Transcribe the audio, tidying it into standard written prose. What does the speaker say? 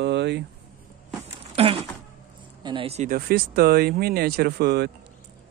And I see the fish toy, miniature food.